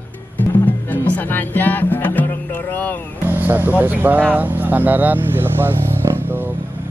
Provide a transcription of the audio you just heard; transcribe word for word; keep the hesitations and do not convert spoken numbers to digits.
Biar bisa nanjak, nggak dorong-dorong. Satu Vespa standaran dilepas untuk.